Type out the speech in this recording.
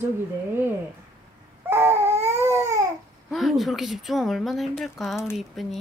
저기네. 저렇게 집중하면 얼마나 힘들까, 우리 이쁜이.